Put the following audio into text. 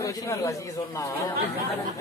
வச்சு நான் ரசிக்க சொன்னா.